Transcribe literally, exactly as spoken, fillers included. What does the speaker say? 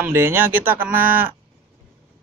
D-nya kita kena.